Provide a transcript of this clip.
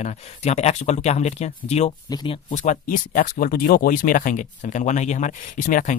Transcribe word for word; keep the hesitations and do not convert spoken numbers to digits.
है। तो यहाँ पे x equal to क्या हम लिख किया, जीरो लिख दिया। उसके बाद इस x equal to zero को इसमें रखेंगे, समीकरण वन है ये हमारे, इसमें रखेंगे।